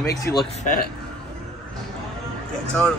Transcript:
Makes you look fat. Yeah, totally.